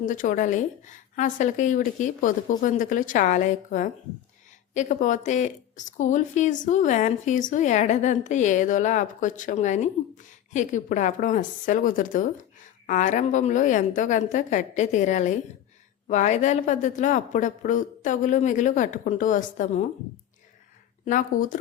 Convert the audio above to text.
చూడాలి. అసలుకి ఈవిడికి పొదుపు పొందుకలు చాలా ఎక్కువ. ఇకపోతే school fee, van fee ఏడాదంతా ఏదోలా ఆపుకొచ్చాం, కానీ ఇక ఇప్పుడు ఆపడం అస్సలు కుదరదు. ఆరంభంలో ఎంతో కొంత కట్టే తీరాలి. వాయిదాల పద్ధతిలో అప్పుడప్పుడు తగులు మిగులు కట్టుకుంటూ వస్తాము. నా కూతురు.